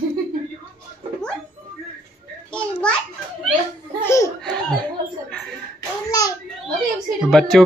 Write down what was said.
बच्चों।